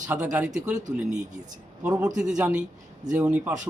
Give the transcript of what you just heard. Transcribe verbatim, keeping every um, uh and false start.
সাদা গাড়িতে করে তুলে নিয়ে গিয়েছে। পরবর্তীতে জানি যে উনি পার্শ্ব।